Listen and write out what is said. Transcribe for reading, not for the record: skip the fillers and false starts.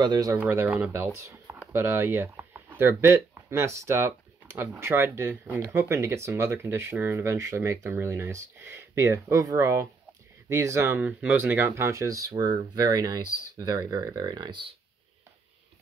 Others over there on a belt. But yeah, they're a bit messed up. I'm hoping to get some leather conditioner and eventually make them really nice. But yeah, overall, these Mosin Nagant pouches were very nice. Very, very, very nice.